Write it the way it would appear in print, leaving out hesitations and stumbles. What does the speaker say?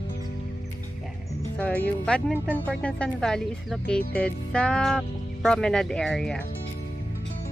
Yan. So, yung badminton court ng Sun Valley is located sa promenade area.